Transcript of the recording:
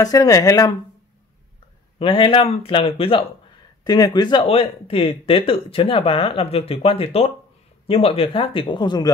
Xét ngày 25. Ngày 25 là ngày Quý Dậu. Thì ngày Quý Dậu ấy thì tế tự Trấn Hà Bá, làm việc thủy quan thì tốt, nhưng mọi việc khác thì cũng không dùng được.